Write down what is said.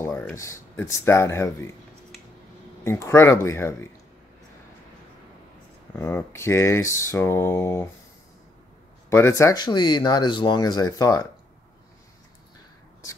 It's that heavy. Incredibly heavy. Okay, so, but it's actually not as long as I thought. It's